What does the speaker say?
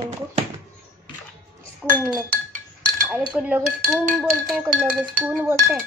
उनको स्कून, अरे कुछ लोग स्कून बोलते हैं, कुछ लोग स्कून बोलते हैं।